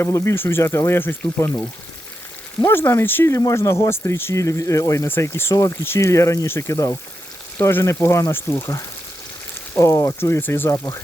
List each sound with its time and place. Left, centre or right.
0.0 s speech: left
3.3 s speech: left
5.0 s speech: left
7.7 s speech: left